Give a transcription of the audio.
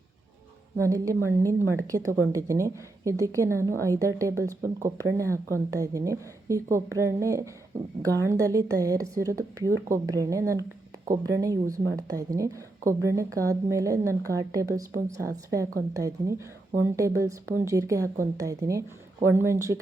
ನಾನಿಲ್ಲಿ ಮಣ್ಣಿನ ಮಡಕೆ ತೊಗೊಂಡಿದ್ದೀನಿ. ಇದಕ್ಕೆ ನಾನು 5 ಟೇಬಲ್ ಸ್ಪೂನ್ ಕೊಬ್ಬರೆಣ್ಣೆ ಹಾಕ್ಕೊತಾ ಇದ್ದೀನಿ. ಈ ಕೊಬ್ಬರೆಣ್ಣೆ ಗಾಣದಲ್ಲಿ ತಯಾರಿಸಿರೋದು ಪ್ಯೂರ್ ಕೊಬ್ಬರೆಣ್ಣೆ. ನಾನು ಕೊಬ್ಬರೆಣ್ಣೆ ಯೂಸ್ ಮಾಡ್ತಾಯಿದ್ದೀನಿ. ಕೊಬ್ಬರೆಣ್ಣೆ ಕಾದ್ಮೇಲೆ ನಾನು 1/4 ಟೇಬಲ್ ಸ್ಪೂನ್ ಸಾಸಿವೆ ಹಾಕ್ಕೊತಾ ಇದ್ದೀನಿ. 1 ಟೇಬಲ್ ಸ್ಪೂನ್ ಜೀರಿಗೆ ಹಾಕ್ಕೊತಾ ಇದ್ದೀನಿ. ಒಣಮೆಣ್ಸಿನ್ಕಾಯಿ.